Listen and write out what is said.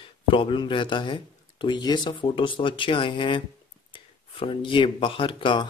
Problem रहता है। तो ये सब फोटोज़ तो अच्छे आए हैं। फ्रंट, ये बाहर का।